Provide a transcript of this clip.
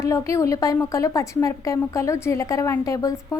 లోకి ఉల్లిపాయ ముక్కలు, పచ్చిమిరపకాయ ముక్కలు, జీలకర్ర 1 టేబుల్ స్పూన్.